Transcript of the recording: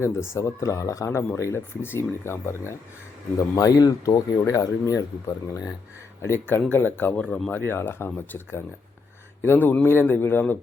இந்த செவத்தில் அழகான முறையில் ஃபினிஷிங் பண்ணியிருக்காங்க பாருங்கள். இந்த மயில் தோகையோட அருமையாக இருக்குது பாருங்களேன். அப்படியே கண்களை கவர்ற மாதிரி அழகாக அமைச்சிருக்காங்க. இது வந்து உண்மையிலே இந்த வீடு வந்து.